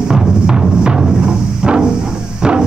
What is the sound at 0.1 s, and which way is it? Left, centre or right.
Music, centre.